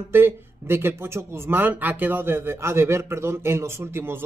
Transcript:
De que el Pocho Guzmán ha quedado a deber, perdón, en los últimos